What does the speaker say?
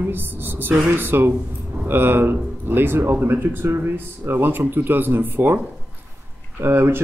surveys, so laser altimetric surveys, one from 2004, which